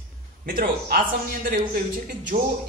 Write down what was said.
મિત્રો, આ સમની અંદર એવું કહ્યું છે કે જો